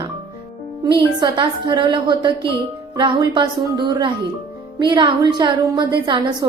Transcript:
मी स्वतःच ठरवलं होतं की राहुलपासून दूर राहील. मी राहुलच्या रूममध्ये जाणं.